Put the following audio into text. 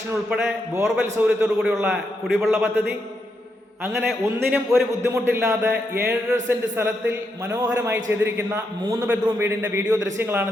ഉൾപ്പെടെ ബോർവെൽ സൗകര്യത്തോടു കൂടിയുള്ള കുടിവെള്ള പദ്ധതി, അങ്ങനെ ഒന്നിനും ഒരു ബുദ്ധിമുട്ടില്ലാതെ 7.5 സെന്റ് സ്ഥലത്തിൽ മനോഹരമായി ചെയ്തിരിക്കുന്ന 3 ബെഡ്റൂം വീടിന്റെ വീഡിയോ ദൃശ്യങ്ങളാണ്.